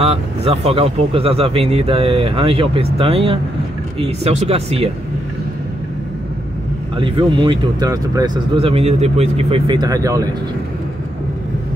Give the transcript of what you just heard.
Desafogar um pouco as avenidas Rangel Pestana e Celso Garcia. Aliviou muito o trânsito para essas duas avenidas depois que foi feita a Radial Leste.